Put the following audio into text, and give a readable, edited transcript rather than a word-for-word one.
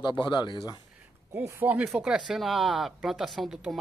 Da bordaleza. Conforme for crescendo a plantação do tomate.